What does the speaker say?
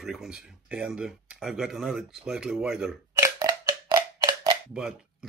Frequency. And I've got another slightly wider, but